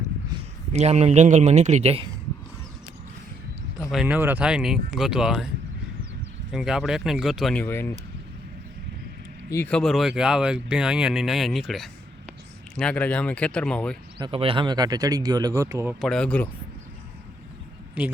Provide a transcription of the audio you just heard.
એ આમને આમ જંગલમાં નીકળી જાય તો ભાઈ નવરા થાય નહીં ગોતવા આવે, કેમ કે આપણે એકને જ ગોતવાની હોય. એ ખબર હોય કે આ ભે અહીંયા નહીં અહીંયા નીકળે. નાગરાજ સામે ખેતરમાં હોય, નકર પછી સામે કાંઠે ચડી ગયો એટલે ગોતવો પડે અઘરો. એ.